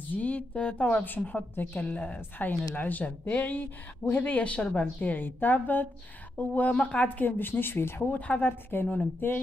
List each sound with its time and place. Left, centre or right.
0.1 s speech: left
1.5 s a woman's voice: left
5.1 s a woman's voice: left
7.2 s a woman's voice: left